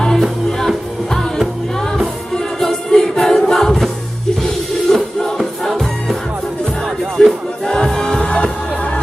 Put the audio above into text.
Aleluia, Aleluia, Radosny pełen chwał. Dziś Jezus Chrystus znowu wstał,